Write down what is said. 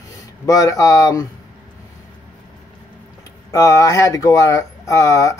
But I had to go out.